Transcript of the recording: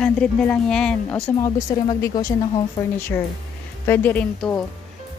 100 na lang yan. O sa mga gusto rin magnegosyo ng home furniture, pwede rin to.